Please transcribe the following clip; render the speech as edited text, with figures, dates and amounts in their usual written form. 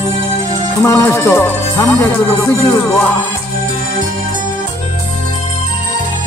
熊の人365話。